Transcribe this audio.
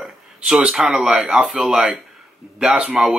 So it's kind of like, I feel like that's my way.